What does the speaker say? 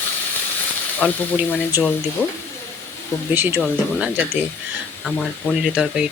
অল্প পরিমাণে জল দেব, খুব বেশি জল দেব না, যাতে আমার পনিরের তরকারি।